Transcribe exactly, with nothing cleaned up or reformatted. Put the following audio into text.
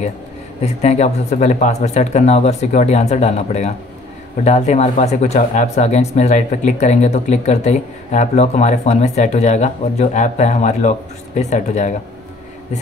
देख सकते हैं कि आपको सबसे पहले पासवर्ड सेट करना होगा और सिक्योरिटी आंसर डालना पड़ेगा। और डालते ही हमारे पास कुछ ऐप्स आ गए, इसमें राइट पर क्लिक करेंगे तो क्लिक करते ही ऐप लॉक हमारे फ़ोन में सेट हो जाएगा और जो ऐप है हमारे लॉक पे सेट हो जाएगा।